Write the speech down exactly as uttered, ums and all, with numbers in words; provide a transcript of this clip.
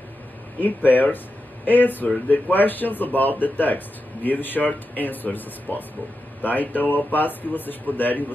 In pairs, answer the questions about the text. Give short answers as possible. Tá? Então, ao passo que vocês puderem,